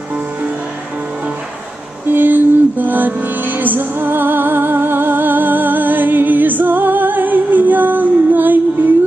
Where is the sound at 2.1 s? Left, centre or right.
Right.